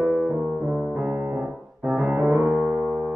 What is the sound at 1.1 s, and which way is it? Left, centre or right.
Piano, right.